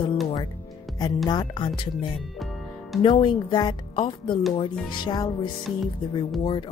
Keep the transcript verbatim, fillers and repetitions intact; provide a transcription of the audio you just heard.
The Lord, and not unto men, knowing that of the Lord ye shall receive the reward.